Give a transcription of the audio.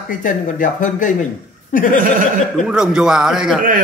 Cái chân còn đẹp hơn cây mình. Đúng rồng châu Á đây anh ạ.